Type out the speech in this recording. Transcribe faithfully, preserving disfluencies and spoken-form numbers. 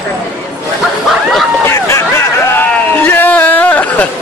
Yeah!